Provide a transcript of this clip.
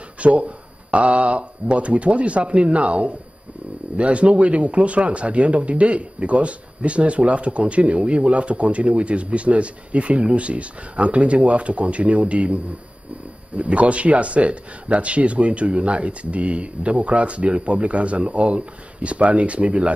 So, but with what is happening now, there is no way they will close ranks at the end of the day, because business will have to continue. He will have to continue with his business if he loses, and Clinton will have to continue because she has said that she is going to unite the Democrats, the Republicans, and all Hispanics, maybe.